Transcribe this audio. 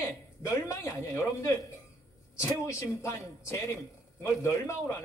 멸망이 아니에요. 여러분들 최후 심판, 재림 이걸 멸망으로 하는.